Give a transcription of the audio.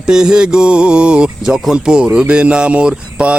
হে গো, যখন পড়বে না মোর।